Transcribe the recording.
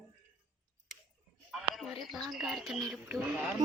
మరి బాగా గారుతున్నారు ఇప్పుడు.